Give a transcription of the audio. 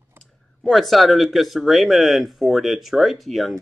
Moritz Seider, Lucas Raymond for Detroit. Young